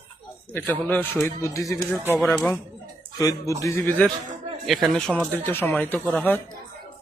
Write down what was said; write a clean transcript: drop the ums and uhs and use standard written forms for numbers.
এটা হলো শহীদ বুদ্ধিজীবীদের কবর এবং শহীদ বুদ্ধিজীবীদের এখানে সমাদৃত সমাহিত করা হয়।